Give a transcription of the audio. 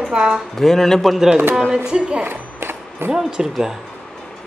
வேணும்னே பண்ணுறாது. நான் வச்சிருக்கேன். என்ன வச்சிருக்க?